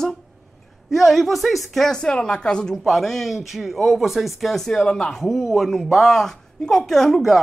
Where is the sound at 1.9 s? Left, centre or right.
Centre.